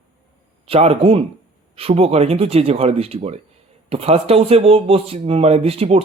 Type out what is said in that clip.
4 গুণ শুভ করে কিন্তু যে যে ঘরে দৃষ্টি পড়ে। তো ফার্স্ট হাউসে বসছে, মানে দৃষ্টি পড়ছে।